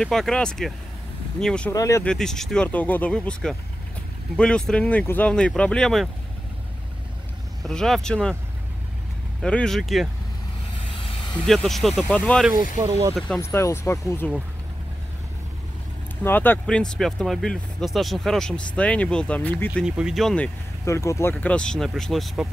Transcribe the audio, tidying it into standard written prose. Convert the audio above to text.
Покраски Нива Шевроле 2004 года выпуска. Были устранены кузовные проблемы, ржавчина, рыжики, где-то что-то подваривалось, пару латок там ставилось по кузову. Ну а так, в принципе, автомобиль в достаточно хорошем состоянии был, там не битый, не поведенный, только вот лакокрасочное пришлось попозже.